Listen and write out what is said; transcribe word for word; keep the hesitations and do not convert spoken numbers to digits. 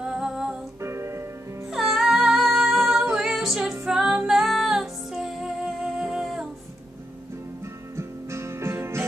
I wish it from myself.